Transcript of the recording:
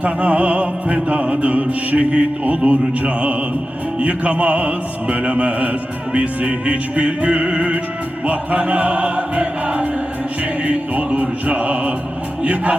Vatana fedadır, şehit olur can. Yıkamaz, bölemez bizi hiçbir güç. Vatana fedadır, şehit olur can. Yıkamaz.